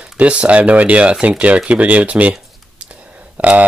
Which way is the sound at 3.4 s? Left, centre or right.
Right.